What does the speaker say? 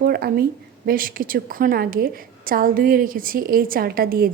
আমি বেশ কিছুক্ষণ আগে চাল ধুয়ে রেখেছি, এই চালটা দিয়ে।